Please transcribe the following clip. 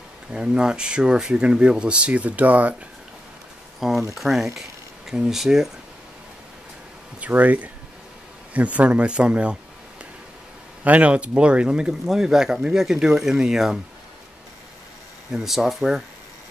Okay, I'm not sure if you're going to be able to see the dot on the crank. Can you see it? It's right in front of my thumbnail. I know it's blurry. Let me back up. Maybe I can do it in the software.